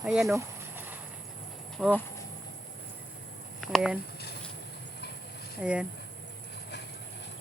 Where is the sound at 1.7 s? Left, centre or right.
Centre.